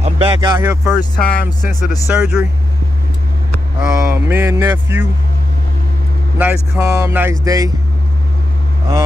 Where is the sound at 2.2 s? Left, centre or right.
Centre.